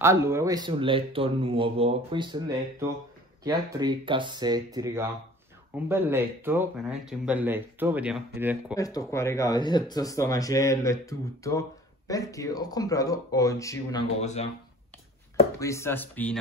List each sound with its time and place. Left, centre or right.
0.0 s speech: centre
8.7 s speech: centre
14.2 s speech: left
15.6 s speech: centre